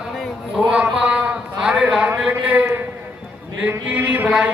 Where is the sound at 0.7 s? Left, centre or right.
Centre.